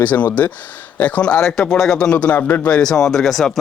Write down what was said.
মধ্যে। এখন আরেকটা প্রোডাক্ট আপনার নতুন আপডেট বাইরেছে আমাদের কাছে। আপনার।